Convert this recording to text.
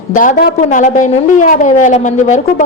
దాదాపు 40 నుండి 50 వేల మంది వరకు.